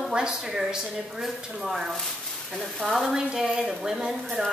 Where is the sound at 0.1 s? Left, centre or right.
Centre.